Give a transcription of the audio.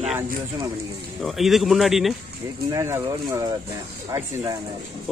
நான் 5 வருஷமா பண்ணிக்கிறேன். இதுக்கு முன்னாடின்னு? இதுக்கு முன்னாடி நான் ரோடு மேலே பார்த்தேன், ஆக்சிடென்ட் ஆனேன்.